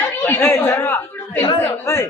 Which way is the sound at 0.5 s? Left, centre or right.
Left.